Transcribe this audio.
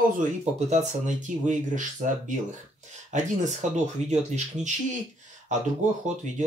И попытаться найти выигрыш за белых. Один из ходов ведет лишь к ничьей, а другой ход ведет